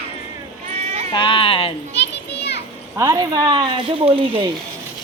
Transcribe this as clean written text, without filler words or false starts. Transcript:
કાન. અરે વાહ, જો બોલી ગઈ.